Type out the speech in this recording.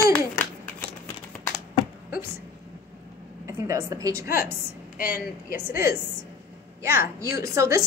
Oops. I think that was the Page of Cups. And yes, it is. Yeah, so this